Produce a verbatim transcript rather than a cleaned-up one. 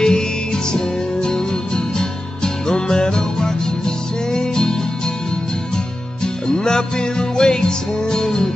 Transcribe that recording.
No matter what you say, and I've been waiting.